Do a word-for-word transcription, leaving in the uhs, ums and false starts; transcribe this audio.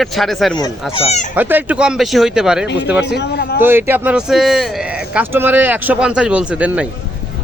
সাড়ে চার মন। আচ্ছা, হয়তো একটু কম বেশি হইতে পারে, বুঝতে পারছি। তো এটা আপনার হচ্ছে কাস্টমারে একশো পঞ্চাশ বলছে, দেন নাই?